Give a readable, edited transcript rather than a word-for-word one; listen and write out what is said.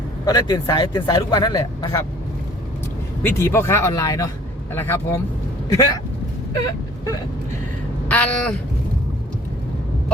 ก็เลยตื่นสายตื่นสายทุกวันนั่นแหละนะครับ วิถีพ่อค้าออนไลน์เนาะนั่นแหละครับผม อัน